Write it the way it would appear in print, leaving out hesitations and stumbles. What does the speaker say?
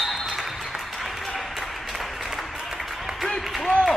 Victoire.